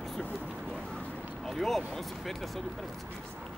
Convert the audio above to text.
Ali ovo, on se petlja sad u hrvatski isto.